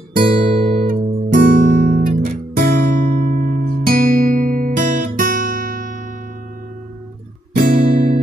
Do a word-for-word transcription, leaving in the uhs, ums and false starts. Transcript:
(no speech)